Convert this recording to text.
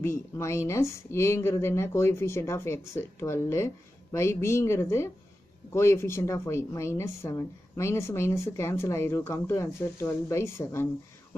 Minus ஏங்கிறது என்ன? Coefficient of x 12 by பிங்கிறது coefficient of y minus 7. Minus minus cancel ஆயிரும். Come to answer 12 by 7.